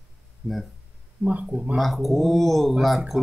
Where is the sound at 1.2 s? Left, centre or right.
Right.